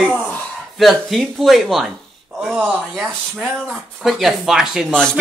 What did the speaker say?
13 plate, man. Oh, yeah, smell that. Quit your fashion, man.